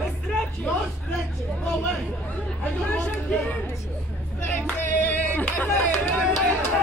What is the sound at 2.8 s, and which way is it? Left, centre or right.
Speech, left.